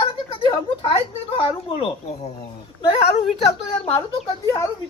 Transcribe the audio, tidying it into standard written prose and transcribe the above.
કે કદી હગું થાય જ નહીં તો સારું બોલો. ઓહો. નહીં સારું વિચારતો યાર, મારું તો કદી સારું.